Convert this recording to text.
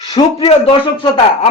সুপ্রিয় দর্শক শ্রোতা,